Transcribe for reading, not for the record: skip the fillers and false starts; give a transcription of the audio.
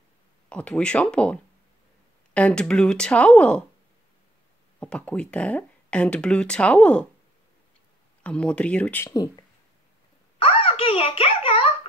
A tvůj šampon. And blue towel. Opakujte. And blue towel. A modrý ručník.